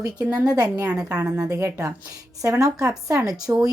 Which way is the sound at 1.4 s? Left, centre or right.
Right.